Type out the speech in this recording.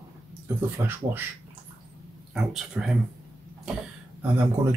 of the flesh wash out for him. And I'm going to